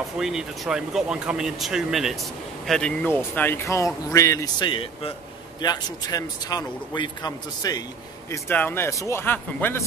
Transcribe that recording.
We need a train. We've got one coming in 2 minutes heading north. Now you can't really see it, but the actual Thames Tunnel that we've come to see is down there. So what happened when the